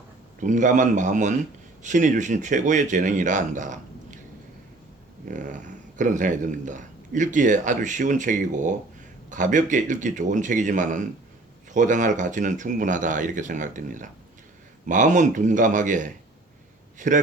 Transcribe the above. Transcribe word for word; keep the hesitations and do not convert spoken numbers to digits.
둔감한 마음은 신이 주신 최고의 재능이라 한다. 어, 그런 생각이 듭니다. 읽기에 아주 쉬운 책이고 가볍게 읽기 좋은 책이지만은 소장할 가치는 충분하다 이렇게 생각됩니다. 마음은 둔감하게. 혈액.